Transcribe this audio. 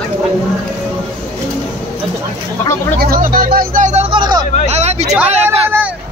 पकड़ो पकड़ो, इधर इधर, रुको रुको भाई, पीछे।